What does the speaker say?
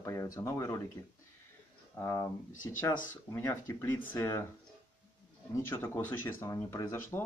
Появятся новые ролики. Сейчас у меня в теплице ничего такого существенного не произошло.